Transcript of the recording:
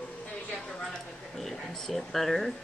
You can see it better.